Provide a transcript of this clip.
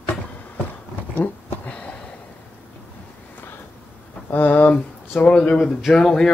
So what I do with the journal here,